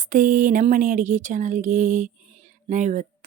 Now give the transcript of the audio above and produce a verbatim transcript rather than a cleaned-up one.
ನಮಸ್ತೆ, ನಮ್ಮನೆ ಅಡುಗೆ ಚಾನಲ್ಗೆ. ನಾವಿವತ್ತು.